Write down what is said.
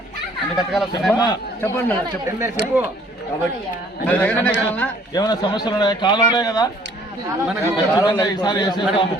అన్ని పథకాలు వస్తున్నాయమ్మా? చెప్పండి, చెప్పు. ఏమైనా సమస్యలు ఉన్నాయా? కాలువలే కదా, ఖచ్చితంగా ఈసారి వేసేస్తాము.